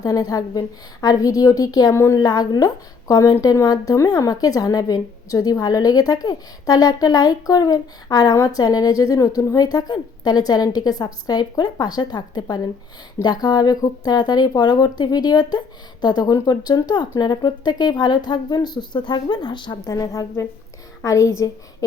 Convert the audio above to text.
সাবধানে থাকবেন। আর ভিডিওটি কেমন লাগলো কমেন্টের মাধ্যমে আমাকে জানাবেন। যদি ভালো লেগে থাকে তাহলে একটা লাইক করবেন, আর আমার চ্যানেলে যদি নতুন হয়ে থাকেন তাহলে চ্যানেলটিকে সাবস্ক্রাইব করে পাশে থাকতে পারেন। দেখা হবে খুব তাড়াতাড়ি পরবর্তী ভিডিওতে। ততক্ষণ পর্যন্ত আপনারা প্রত্যেকেই ভালো থাকবেন, সুস্থ থাকবেন আর সাবধানে থাকবেন। আর এই যে।